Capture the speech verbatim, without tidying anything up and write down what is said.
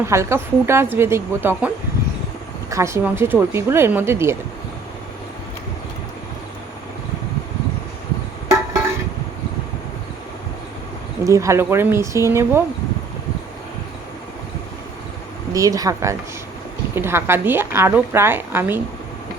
হালকা ফুট আসবে দেখবো, তখন খাসি মাংসের চর্বিগুলো এর মধ্যে দিয়ে দেবো। দিয়ে ভালো করে মিশিয়ে নেব। দিয়ে ঢাকা ঢাকা দিয়ে আরও প্রায় আমি।